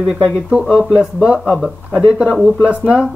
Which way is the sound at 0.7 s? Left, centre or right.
Centre.